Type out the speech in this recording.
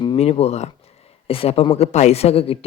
ജിമ്മിന് പോവാം. അപ്പം നമുക്ക് പൈസ ഒക്കെ കിട്ടി.